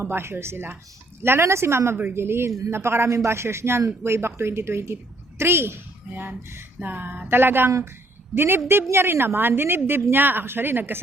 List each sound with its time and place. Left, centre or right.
0.0 s a woman's voice: right